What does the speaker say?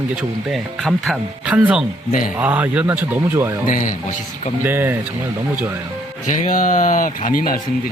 게 좋은데 감탄, 탄성. 네. 아, 이런 난초 너무 좋아요. 네, 멋있을 겁니다. 네, 정말 너무 좋아요. 제가 감히 말씀드리.